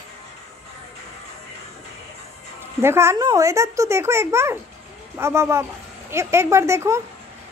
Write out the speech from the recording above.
देखो अनु, इधर तो देखो एक बार, बाबा बाबा, एक बार देखो।